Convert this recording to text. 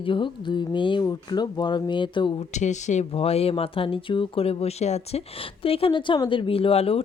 হোক, দুই মেয়ে উঠলো। বড় মেয়ে তো উঠে সে ভয়ে মাথা নিচু করে বসে আছে। তো এখানে হচ্ছে আমাদের বিলো আলু।